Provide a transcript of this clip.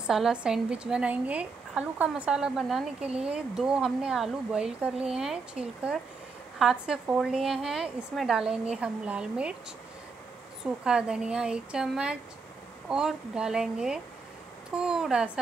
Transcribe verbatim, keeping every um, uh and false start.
मसाला sandwich बनाएंगे। आलू का मसाला बनाने के लिए दो हमने आलू बॉईल कर लिए हैं, छीलकर हाथ से फोड़ लिए हैं। इसमें डालेंगे हम लाल मिर्च, सूखा धनिया एक चम्मच और डालेंगे थोड़ा सा।